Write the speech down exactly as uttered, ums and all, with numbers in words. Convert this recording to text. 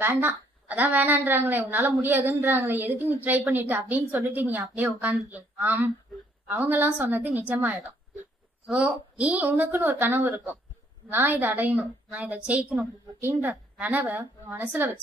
வேண்டாம், அதான் வேணான்றாங்களே, உன்னால முடியாதுன்றாங்களே, எதுக்கு நீ ட்ரை பண்ணிட்டு அப்படின்னு சொல்லிட்டு நீ அப்படியே உட்காந்துட்டீங்கன்னா அவங்கெல்லாம் சொன்னது நிஜமாயிடும். ஸோ நீ உனக்குன்னு ஒரு கனவு இருக்கும், நான் இதை அடையணும், நான் இதை ஜெயிக்கணும் அப்படின்ற கனவை உன் மனசுல வச்சு.